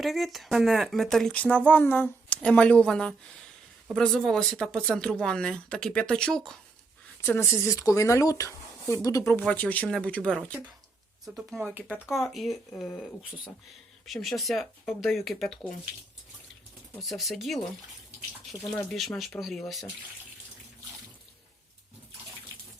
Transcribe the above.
Привіт! У мене металічна ванна емальована. Образувалося так по центру ванни такий п'ятачок. Це у нас ізвістковий нальот. Буду пробувати його чим-небудь убирати. За допомогою кип'ятка і уксуса. В общем, зараз я обдаю кип'ятком оце все діло, щоб воно більш-менш прогрілося.